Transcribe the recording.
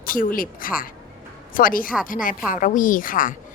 ทิวลิปค่ะ สวัสดีค่ะ ทนายพราวระวีค่ะ